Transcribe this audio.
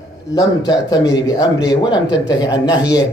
لم تأتمر بأمره ولم تنتهي عن نهيه.